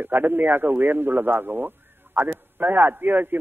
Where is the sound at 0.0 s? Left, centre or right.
Right.